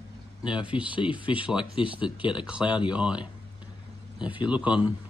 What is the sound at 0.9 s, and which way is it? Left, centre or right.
Speech, left.